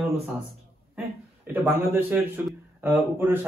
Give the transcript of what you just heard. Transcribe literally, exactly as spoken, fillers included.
হলো সাস্ট। হ্যাঁ, এটা বাংলাদেশের শুধু উপরের।